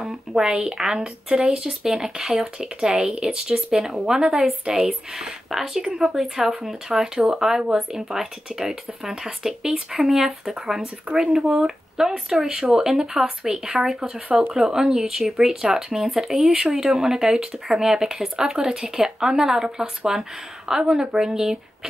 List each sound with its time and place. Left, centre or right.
0.3 s speech: centre
4.1 s speech: centre